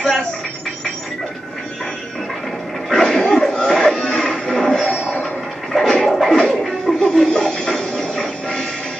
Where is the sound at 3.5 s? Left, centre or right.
Centre.